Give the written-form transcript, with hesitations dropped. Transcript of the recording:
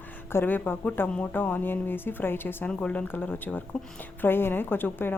కరివేపాకు, tomato, onion వేసి fry చేశాను. గోల్డెన్ కలర్ వచ్చే వరకు ఫ్రై అయినాయి. కొంచెం ఉప్పు వేయడం.